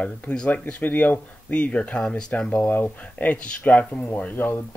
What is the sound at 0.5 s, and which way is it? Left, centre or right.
Speech, left.